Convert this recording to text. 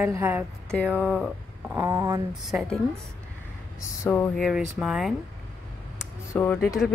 Have their own settings. So here is mine. So little